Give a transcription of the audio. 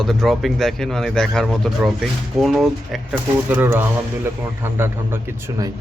Dropping দেখেন, মানে দেখার মতো ড্রপিং। কোনো একটা কবুতরের আলহামদুলিল্লাহ কোনো ঠান্ডা ঠান্ডা কিচ্ছু নাই।